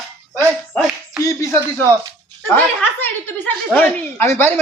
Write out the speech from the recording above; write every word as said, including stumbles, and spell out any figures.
এই এই, কি বিচার দিছ? তো যেটি হাসা এটি তো বিচার দিছি আমি। আমি বাড়ি।